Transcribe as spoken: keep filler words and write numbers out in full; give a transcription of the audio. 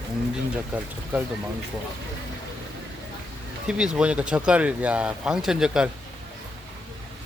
웅진 젓갈, 젓갈도 많고. 티비에서 보니까 젓갈, 야, 광천 젓갈.